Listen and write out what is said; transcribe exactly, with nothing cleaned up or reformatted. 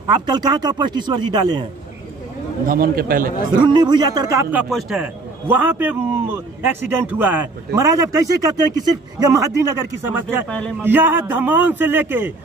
आप कल कहाँ का पोस्ट ईश्वर जी डाले हैं? धमन के पहले रुन्नी भुइयातर का आपका पोस्ट है, वहाँ पे एक्सीडेंट हुआ है। महाराज आप कैसे कहते हैं कि सिर्फ यह मोहद्दीनगर की समस्या है? यह धमौन से लेके।